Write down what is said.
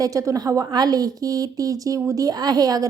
त्याच्यातून हवा आली की ती जी उदी आहे.